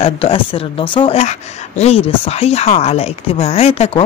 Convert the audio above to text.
أن تؤثر النصائح غير الصحيحة على اجتماعاتك.